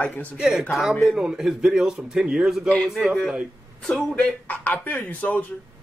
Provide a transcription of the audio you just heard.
Liking some shit, comment on his videos from 10 years ago and stuff. Like, 2 days, I feel you, soldier.